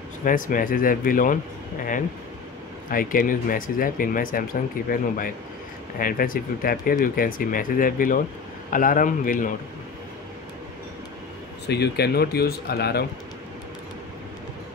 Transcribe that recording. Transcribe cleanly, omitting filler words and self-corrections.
So friends, message app will on and I can use message app in my Samsung keypad mobile. And friends, if you tap here, you can see message app will on, alarm will not on. So you cannot use alarm.